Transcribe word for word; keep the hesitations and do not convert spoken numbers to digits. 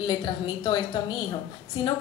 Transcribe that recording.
Le transmito esto a mi hijo, sino